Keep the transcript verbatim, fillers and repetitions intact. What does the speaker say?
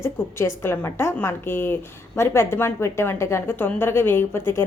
Cook చేసుకోవాలన్నమాట. మనకి మరి పెద్ద మంట పెట్టామంటే కనుక తొందరగా వేగిపోతే.